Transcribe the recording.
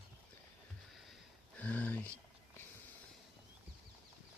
Ay.